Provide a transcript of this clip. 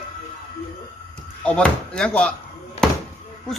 อบตยังกว่า